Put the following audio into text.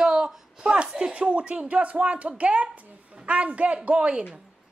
Prostituting, just want to get and get going.